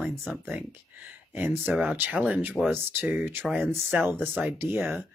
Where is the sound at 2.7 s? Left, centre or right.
Right.